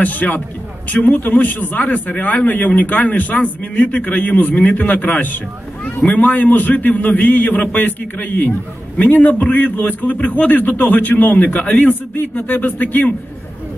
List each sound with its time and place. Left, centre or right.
0.0 s a man's voice: left
12.2 s a man's voice: left